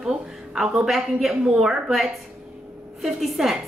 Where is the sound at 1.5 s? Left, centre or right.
Centre.